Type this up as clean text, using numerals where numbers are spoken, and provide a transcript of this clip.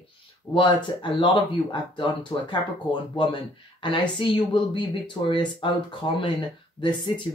what a lot of you have done to a Capricorn woman. And I see you will be victorious outcoming the situation.